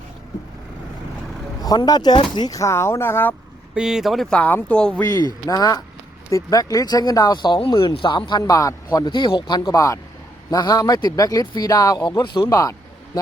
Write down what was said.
Honda Jazz สีขาวนะครับ ปี 2013 ตัว V นะฮะ ติดแบ็คลิสใช้เงินดาวน์23,000 บาท ผ่อนอยู่ที่ 6,000 กว่าบาท นะฮะ ไม่ติดแบ็คลิสฟรีดาวน์ออกรถ0บาท